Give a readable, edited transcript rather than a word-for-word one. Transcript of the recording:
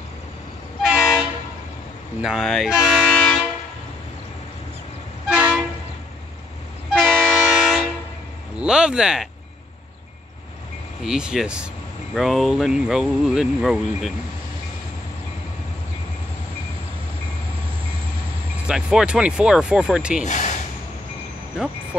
Nice. I love that. He's just rolling, rolling, rolling. It's like 424 or 414. Nope,